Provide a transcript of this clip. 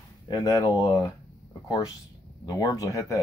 And that'll, of course, the worms will hit that